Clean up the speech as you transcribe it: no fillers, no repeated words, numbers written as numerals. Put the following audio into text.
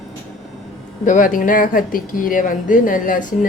இப்போ பார்த்தீங்கன்னா அகத்திக்கீரை வந்து நல்லா சின்ன.